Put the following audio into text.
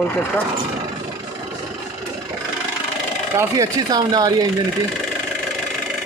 इसका काफ़ी अच्छी साउंड आ रही है इंजन की।